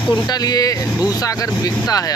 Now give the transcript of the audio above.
Quintal ये भूसा अगर बिकता है।